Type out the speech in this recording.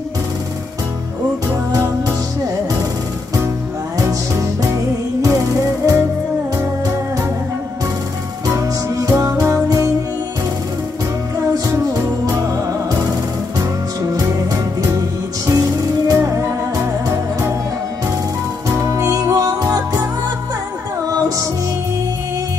不更深，还是没缘分。希望你告诉我，初恋的情人，你我各分东西。